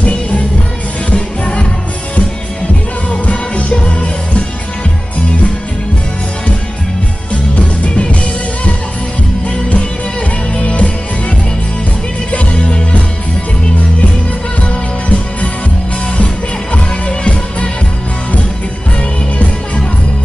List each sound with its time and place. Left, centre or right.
1.1 s music: left
3.1 s music: left
7.5 s music: left
10.5 s music: left
14.6 s music: left
16.7 s music: left
19.3 s music: left